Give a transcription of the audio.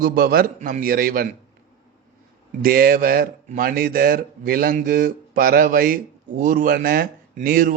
வழங்குபவர் நம் இறைவன். தேவர், மனிதர், விலங்கு, பறவை, ஊர்வன, நீர்.